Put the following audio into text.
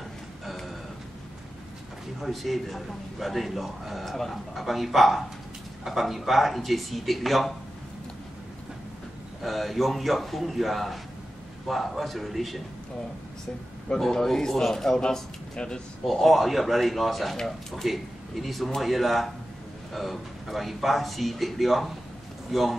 I think how you say the brother-in-law, Abang Ipar, Abang Ipar, Encik Si Tek Leong, Yong Yok Kung, you are what's your relation? Same. Brother-in-law is the eldest. Eldest. Oh, all you are brother-in-laws ah. Yeah. Okay, ini semua ialah Abang Ipar, Si Tek Leong, Yong.